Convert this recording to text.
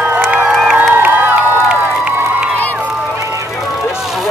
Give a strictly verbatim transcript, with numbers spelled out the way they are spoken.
This